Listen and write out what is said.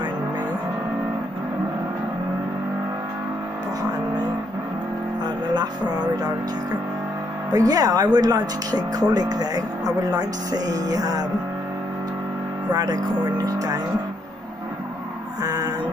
Me. Behind me. The LaFerrari overtook. But yeah, I would like to see Kaulig there. I would like to see Radical in this game. And